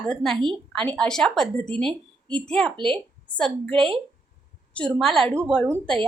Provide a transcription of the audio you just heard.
लागत नाही. आणि अशा पद्धतीने इथे आपले सगळे चुरमा लाडू वळून तयार.